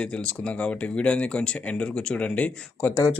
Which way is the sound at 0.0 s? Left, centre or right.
Centre.